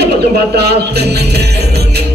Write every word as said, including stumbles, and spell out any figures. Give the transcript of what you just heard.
பக்கம் பார்த்தா.